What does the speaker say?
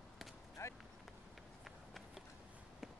Nice.